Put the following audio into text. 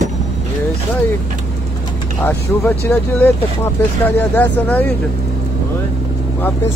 E é isso aí. A chuva tira de letra com uma pescaria dessa, né, Índia? Oi? Uma pescaria.